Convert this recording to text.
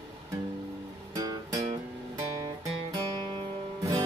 (no speech)